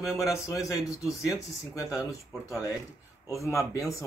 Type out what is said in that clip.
Comemorações aí dos 250 anos de Porto Alegre, houve uma bênção.